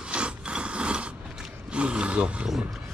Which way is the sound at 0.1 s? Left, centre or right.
Right.